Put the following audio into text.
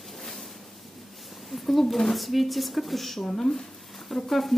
В голубом цвете с капюшоном. Рукав.